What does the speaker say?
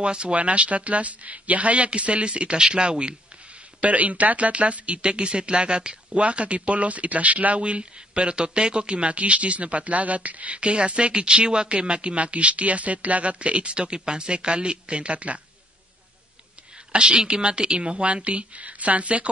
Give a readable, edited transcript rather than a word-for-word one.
Huan ax tlatlas, yajaya quiselis itlaxtlahuil. Pero intla tlatlas itequi se tlacatl, huajca quipolos itlaxtlahuil, pero Toteco quimaquixtis nopa tlacatl queja se quichihua quema quimaquixtía se tlacatl tlen itztoc ipan se cali tlen tlatla. Ax inquimatij imojuanti, san sejco.